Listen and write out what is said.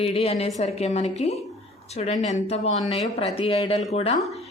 3D అనేసరికి మనకి చూడండి ఎంత బాగున్నాయో ప్రతి ఐడల్ కూడా.